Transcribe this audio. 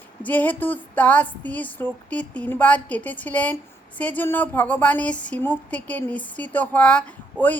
যেহেতু তার স্ত্রী শ্লোকটি তিনবার কেটেছিলেন, সেজন্য ভগবানের শ্রীমুখ থেকে নিঃসৃত হওয়া ওই।